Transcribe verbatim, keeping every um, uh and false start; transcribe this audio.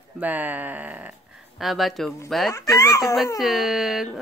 Ba. Ah, bachung, bachung, bachung, bachung.